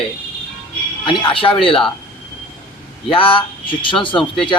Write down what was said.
आणि अशा वेळेला या शिक्षण संस्थेच्या.